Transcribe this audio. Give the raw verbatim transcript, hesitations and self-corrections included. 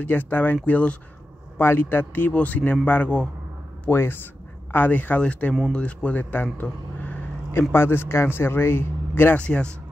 Ya estaba en cuidados paliativos, sin embargo, pues ha dejado este mundo después de tanto. En paz descanse, Rey. Gracias.